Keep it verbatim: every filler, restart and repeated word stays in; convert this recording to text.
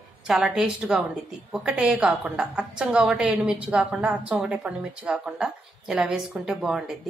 చాలా టేస్ట్గా ఉండిద్ది. ఒకటే కాకుండా అచ్చంగా ఒకటే ఎండుమిర్చి కాకుండా, అచ్చం ఒకటే పండుమిర్చి కాకుండా ఇలా వేసుకుంటే బాగుండిద్ది.